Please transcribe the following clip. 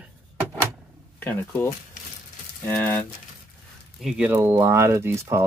Kind of cool. And you get a lot of these